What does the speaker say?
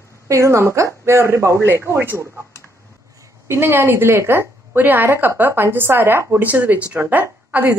അപ്പൊ ഇത് നമുക്ക് വേറൊരു ബൗളിലേക്ക് ഒഴിച്ചു കൊടുക്കാം. പിന്നെ ഞാൻ ഇതിലേക്ക് ഒരു അര കപ്പ് പഞ്ചസാര പൊടിച്ചത് വെച്ചിട്ടുണ്ട്. അത്.